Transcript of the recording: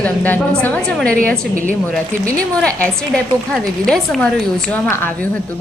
દમદાર news સમાચાર મળી રહ્યા છે બિલીમોરાથી. બિલીમોરા એસટી ડેપો ખાતે વિદાય સમારોહ યોજવામાં આવ્યો હતો.